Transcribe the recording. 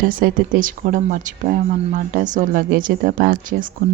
అయితే తెచ్చుకోవడం మర్చిపోయామన్నమాట. So luggage అయితే ప్యాక్ చేసుకున్నాం.